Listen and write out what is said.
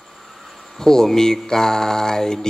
ผู้มีกาย